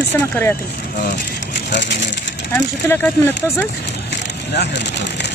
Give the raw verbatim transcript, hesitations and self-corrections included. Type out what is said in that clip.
السمك قريتي. آه هذا. أنا مش قلت لك هات من الطازج؟ لا، أحلى من الطازج.